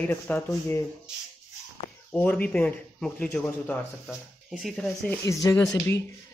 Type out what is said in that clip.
रखता तो ये और भी पेंट मुख्तलिफ जगहों से उतार सकता था। इसी तरह से इस जगह से भी।